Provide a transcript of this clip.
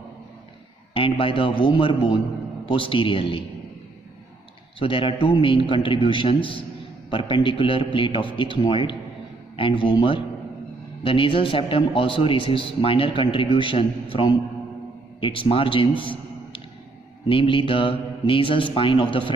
and by the vomer bone posteriorly. So there are two main contributions, perpendicular plate of ethmoid and vomer. The nasal septum also receives minor contribution from its margins, namely the nasal spine of the